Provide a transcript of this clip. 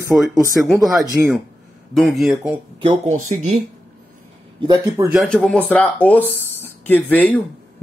Foi o segundo radinho Dunguinha que eu consegui. E daqui por diante eu vou mostrar os que veio.